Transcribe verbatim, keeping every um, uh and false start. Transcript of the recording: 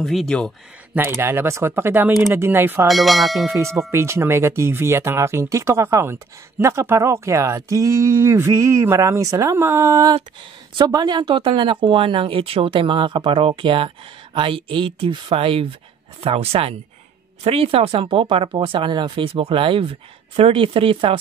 Video na ilalabas ko. At pakidamay nyo na din na i-follow ang aking Facebook page na Mega T V at ang aking TikTok account na Kaparokya T V. Maraming salamat! So bali ang total na nakuha ng It's Showtime mga kaparokya ay eighty-five thousand. three thousand po para po sa kanilang Facebook Live, thirty-three thousand.